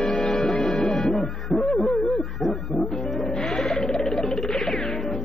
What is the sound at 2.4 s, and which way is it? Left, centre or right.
Music, centre.